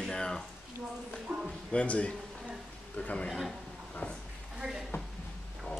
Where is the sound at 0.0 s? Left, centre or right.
Centre.